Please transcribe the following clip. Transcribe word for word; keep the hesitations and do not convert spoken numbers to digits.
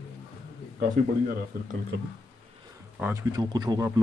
काफ़ी बढ़िया रहा फिर कल का भी। आज भी जो कुछ होगा आप।